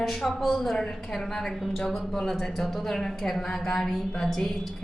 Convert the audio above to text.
সকল ধরনের খেলনার একদম জগৎ বলা যায়। যত ধরনের খেলনা, গাড়ি বা যেই।